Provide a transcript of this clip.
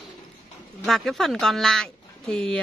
Và cái phần còn lại thì.